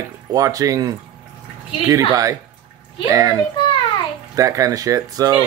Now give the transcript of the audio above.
Watching PewDiePie and that kind of shit. So.